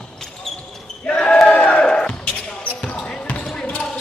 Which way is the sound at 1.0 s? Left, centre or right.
Left.